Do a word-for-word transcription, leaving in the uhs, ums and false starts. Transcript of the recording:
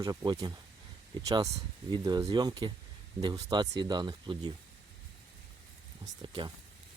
Вже потім, під час відеозйомки дегустації даних плодів. Ось таке.